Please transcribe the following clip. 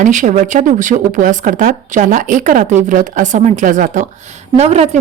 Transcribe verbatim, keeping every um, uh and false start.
आणि शेवटच्या दिवशी उपवास करतात, ज्याला एकरात्री व्रत असं म्हटलं जातं. नवरात्री.